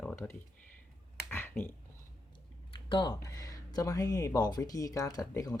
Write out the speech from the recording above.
โอ้ตัวที อ่ะนี่ ก็ จะมาให้บอกวิธีการจัด deck ของ